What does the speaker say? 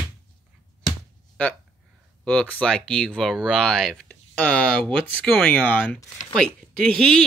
Looks like you've arrived. What's going on? Wait, did he